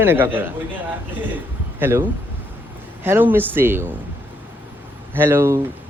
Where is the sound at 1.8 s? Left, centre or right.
Centre.